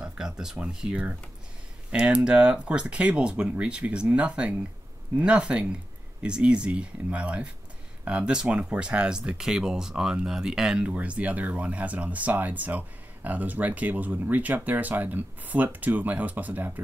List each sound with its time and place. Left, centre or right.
0.0 s speech: centre; by 16.8 s right